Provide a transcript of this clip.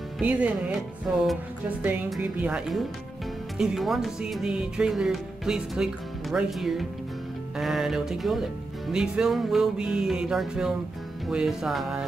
He's in it, so just staring creepy at you. If you want to see the trailer, please click right here and it will take you over there. The film will be a dark film with